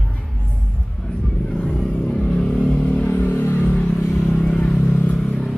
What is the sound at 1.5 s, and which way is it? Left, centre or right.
Vehicle, centre.